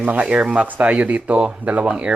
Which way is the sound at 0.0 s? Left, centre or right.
Right.